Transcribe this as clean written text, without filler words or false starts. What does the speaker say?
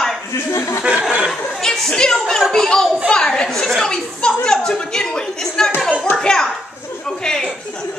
It's still gonna be on fire. It's just gonna be fucked up to begin with. It's not gonna work out. Okay?